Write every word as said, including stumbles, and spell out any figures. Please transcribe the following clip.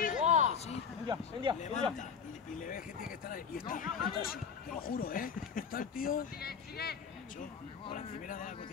Así, levanta y, y le ves que tiene que estar ahí. Y está, está así, te lo juro, ¿eh? Está el tío, macho, por la encimera de la cocina.